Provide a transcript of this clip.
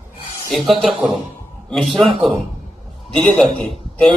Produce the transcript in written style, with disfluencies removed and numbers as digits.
एकत्र करून मिश्रण करून दिले जाते. त्यावेळी.